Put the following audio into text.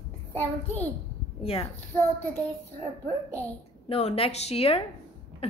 17. Yeah. So today's her birthday. No, next year.